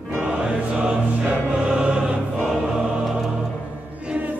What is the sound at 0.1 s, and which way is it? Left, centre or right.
Music, right.